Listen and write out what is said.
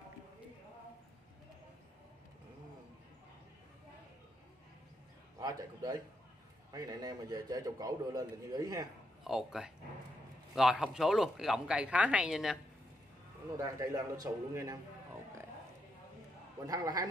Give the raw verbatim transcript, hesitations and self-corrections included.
Đó, chạy cục đế. Mấy cái này anh em mà về chơi chậu cổ đưa lên là như ý ha. Ok. Rồi thông số luôn, cái gọng cây khá hay nha anh em. Nó đang cây lên lên xù luôn nha anh em. Ok. Hoành thân là hai.